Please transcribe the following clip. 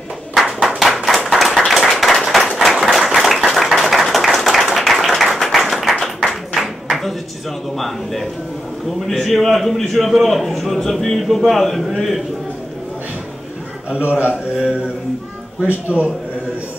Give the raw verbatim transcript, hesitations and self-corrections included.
Non so se ci sono domande. Come diceva, come diceva Perotti, sono zampini di tuo padre, benedetto. Allora, ehm, questo eh,